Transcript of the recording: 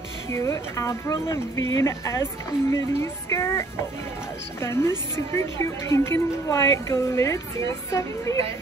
Cute Avril Lavigne-esque mini skirt. Oh my gosh. Then this super cute pink and white glitzy 75.